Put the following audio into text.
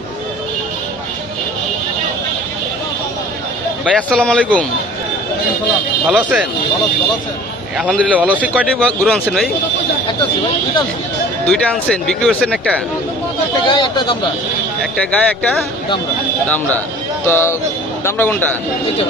ভাই আসসালামু আলাইকুম, ভালো আছেন? আলহামদুলিল্লাহ ভালো আছি। কয়টি গরু আনছেন ভাই? দুইটা আনছেন, বিক্রি করছেন একটা? একটা গায়ে একটা দামড়া। তো দামড়া কোনটা?